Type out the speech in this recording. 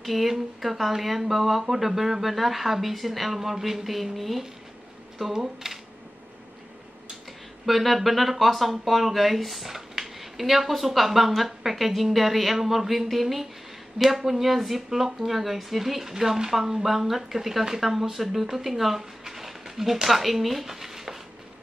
Ke kalian bahwa aku udah benar-benar habisin Elmore Green Tea ini. Tuh. Benar-benar kosong pol, guys. Ini aku suka banget packaging dari Elmore Green Tea ini. Dia punya ziplocknya, guys. Jadi gampang banget ketika kita mau seduh tuh tinggal buka ini.